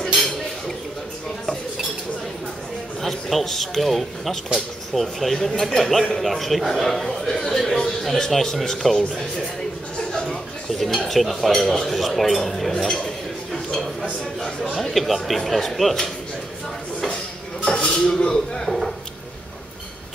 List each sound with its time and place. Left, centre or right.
3.0 s a man's voice: centre
10.7 s a man's voice: centre
12.7 s dishes: centre
14.8 s speech: centre
17.6 s dishes: left
18.2 s a man's voice: centre